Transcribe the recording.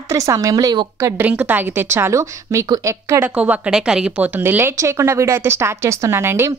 రాత్రి సమయంలో ఈ ఒక్క డ్రింక్ తాగితే చాలు, మీకు ఎక్కడ కొవ్వు అక్కడే కరిగిపోతుంది. లేట్ చేయకుండా వీడియో అయితే స్టార్ట్ చేస్తున్నానండి.